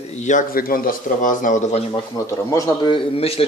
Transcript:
Jak wygląda sprawa z naładowaniem akumulatora? Można by myśleć,